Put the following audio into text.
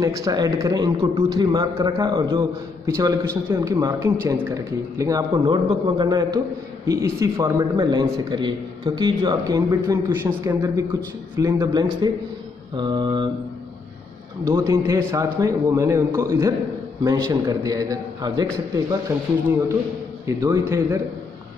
Extra add करें, इनको 2-3 mark कर रखा और जो पीछे वाले क्वेश्चन थे उनकी मार्किंग चेंज कर रखी। लेकिन आपको नोटबुक में करना है तो ये इसी फॉर्मेट में लाइन से करिए, क्योंकि जो आपके in between questions के अंदर भी कुछ fill in the blanks थे, 2-3 थे साथ में, वो मैंने उनको इधर मेंशन कर दिया। इधर आप देख सकते हैं, एक बार कंफ्यूज नहीं हो तो ये दो ही थे इधर।